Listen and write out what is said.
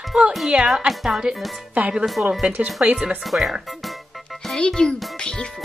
Well, yeah, I found it in this fabulous little vintage place in the square. How did you pay for